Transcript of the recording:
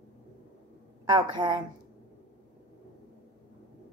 Okay.